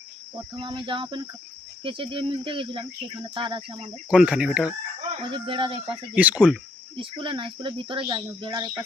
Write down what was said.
প্রথম আমি জামা প্যান্ট কেচে দিয়ে মিলতে গেছিলাম, সেখানে তার আছে আমাদের। কোনখানে ওটা? ওই যে বেড়ার এপাশে। স্কুল? স্কুলে না, স্কুলের ভিতরে যাইনি, বেড়ার এপাশে।